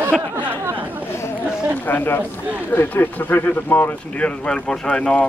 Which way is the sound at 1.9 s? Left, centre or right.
Left.